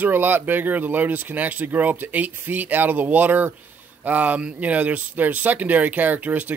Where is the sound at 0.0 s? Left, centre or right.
Right.